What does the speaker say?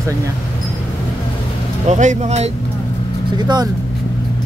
Niya. Okay mga, sige tol.